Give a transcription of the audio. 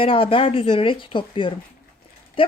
Beraber düz örerek topluyorum.